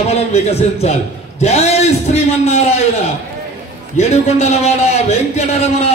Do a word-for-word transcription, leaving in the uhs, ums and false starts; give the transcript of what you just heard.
కమలం వికసించాలి. జై శ్రీమన్నారాయణ. ఏడుకొండలవాడ వెంకటరమణ.